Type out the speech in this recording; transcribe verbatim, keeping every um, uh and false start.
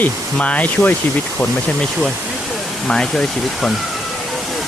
ไม้ช่วยชีวิตคนไม่ใช่ไม่ช่วย ไม้ช่วยชีวิตคน